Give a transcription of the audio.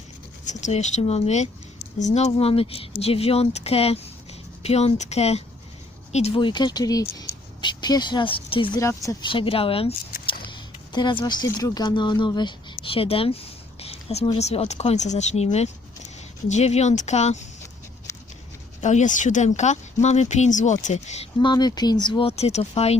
Co to jeszcze mamy? Znowu mamy dziewiątkę, piątkę i dwójkę, czyli pierwszy raz w tej zdrapce przegrałem. Teraz właśnie druga, no nowe 7. Teraz może sobie od końca zacznijmy. Dziewiątka. O, jest siódemka. Mamy 5 zł. Mamy 5 zł, to fajnie.